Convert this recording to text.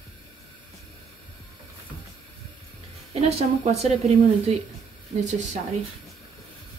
E lasciamo cuocere per i minuti necessari.